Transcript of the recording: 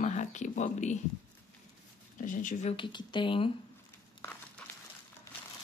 Amarrar aqui, vou abrir pra gente ver o que que tem.